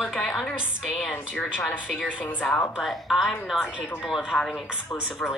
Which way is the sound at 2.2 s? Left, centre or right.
Left.